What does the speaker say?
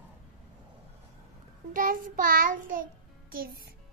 Does ball like this.